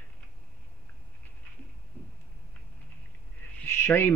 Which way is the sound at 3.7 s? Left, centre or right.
Left.